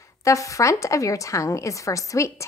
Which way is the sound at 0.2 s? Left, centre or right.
Left.